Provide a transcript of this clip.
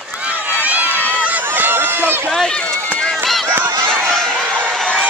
Let's go, Jay!